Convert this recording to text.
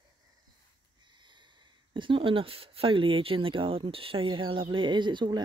There's not enough foliage in the garden to show you how lovely it is. It's all